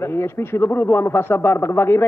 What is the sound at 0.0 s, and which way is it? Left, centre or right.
Speech, left.